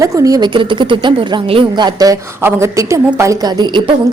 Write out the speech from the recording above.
குனிய வைக்கிறதுக்கு திட்டம் போடுறாங்களே உங்க அத்தை, அவங்க திட்டமும் பலிக்காது. இப்பவும்.